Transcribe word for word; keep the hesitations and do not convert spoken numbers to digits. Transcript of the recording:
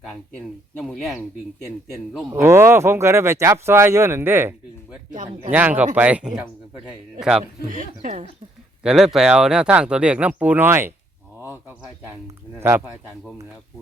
กลางเต้นน้ำมือแรงดึงเต้นเต้นล่ม โอ้ผมก็ได้ไปจับซอยอยู่นั่นเด้ ดึงเบิดอยู่หั่นแหละ ย่างเข้าไป จำกันบ่ได้ ครับ ก็เลยไปเอาแนวทางตัวเลขน้ำปูน้อย อ๋อก็พระอาจารย์นั่น ครับ พระอาจารย์ผมนะ